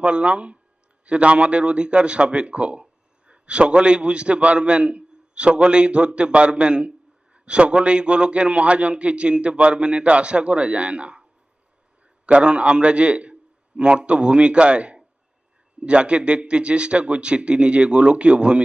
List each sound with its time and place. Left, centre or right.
0.0 s a man's voice: right
12.3 s a man's voice: right